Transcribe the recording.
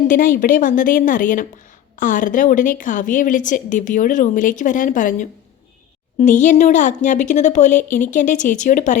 എന്തിനാ ഇവിടെ വന്നതേന്നറിയണം. ആർദ്ര ഉടനെ കാവ്യയെ വിളിച്ച് ദിവ്യയോട് റൂമിലേക്ക് വരാൻ പറഞ്ഞു. നീ എന്നോട് ആജ്ഞാപിക്കുന്നത് പോലെ എനിക്കെന്റെ ചേച്ചിയോട്.